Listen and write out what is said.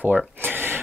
For it.